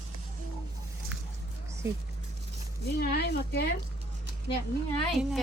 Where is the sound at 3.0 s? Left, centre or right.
Left.